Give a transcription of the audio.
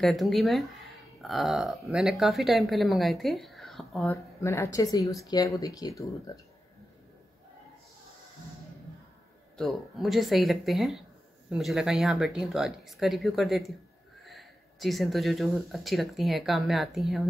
कर दूँगी मैं। मैंने काफ़ी टाइम पहले मंगाए थे और मैंने अच्छे से यूज़ किया है, वो देखिए दूर उधर, तो मुझे सही लगते हैं। मुझे लगा यहाँ बैठी हूँ तो आज इसका रिव्यू कर देती हूँ। चीज़ें तो जो जो अच्छी लगती हैं, काम में आती हैं।